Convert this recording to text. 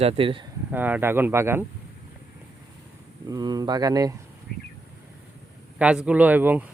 জাতির ড্রাগন বাগান। বাগানে গাছগুলো এবং